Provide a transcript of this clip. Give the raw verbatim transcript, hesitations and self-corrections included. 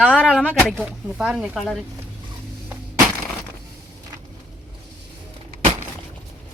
தாராளமாக கிடைக்கும். இங்கே பாருங்கள் கலரு.